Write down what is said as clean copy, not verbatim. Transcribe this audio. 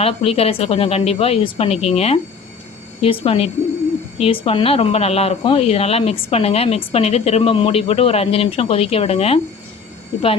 புளிக்கரைசல் கொஞ்சம் கண்டிப்பாக யூஸ் பண்ணிக்கிங்க. யூஸ் பண்ணால் ரொம்ப நல்லாயிருக்கும். இது நல்லா மிக்ஸ் பண்ணுங்கள். மிக்ஸ் பண்ணிவிட்டு திரும்ப மூடி போட்டு ஒரு 5 நிமிஷம் கொதிக்க விடுங்க. இப்போ.